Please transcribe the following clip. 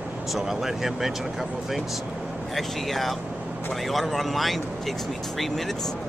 So I'll let him mention a couple of things. Actually, when I order online, it takes me 3 minutes.